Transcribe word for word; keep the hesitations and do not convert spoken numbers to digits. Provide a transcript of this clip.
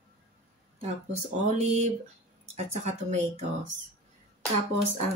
Tapos olive, at saka tomatoes. Tapos ang